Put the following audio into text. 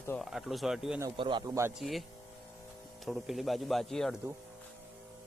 તો આટલું સોટ્યું અને ઉપર આટલું બાચીએ, થોડું પેલી બાજુ બાચીએ અડધું.